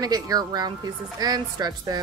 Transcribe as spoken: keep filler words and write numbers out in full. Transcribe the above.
Gonna get your round pieces and stretch them.